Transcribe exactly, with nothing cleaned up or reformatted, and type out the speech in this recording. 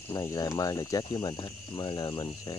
Này là mai là chết với mình hết, mai là mình sẽ.